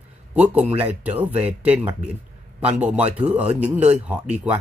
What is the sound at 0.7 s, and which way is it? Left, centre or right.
Speech, centre.